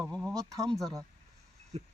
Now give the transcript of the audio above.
बाबा बाबा थांब जरा.